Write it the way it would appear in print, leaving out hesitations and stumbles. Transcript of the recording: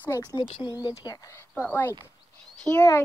Snakes literally live here. But like here.